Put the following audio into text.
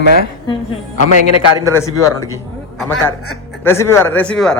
അമ്മ എങ്ങനെ കറിന്റെ റെസിപ്പി പറഞ്ഞു കൊടുക്കി. അമ്മ റെസിപ്പി പറ, റെസിപ്പി പറ.